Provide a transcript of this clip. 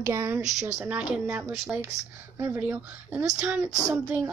Again, it's just I'm not getting that much likes on a video, and this time it's something.